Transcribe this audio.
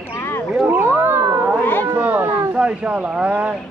不要踩木栏，游客请站下来。